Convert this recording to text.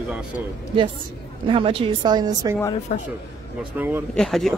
Yes. And how much are you selling the spring water for? Sure. You want spring water? Yeah, I do.